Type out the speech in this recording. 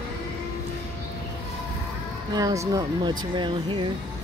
There's not much around here.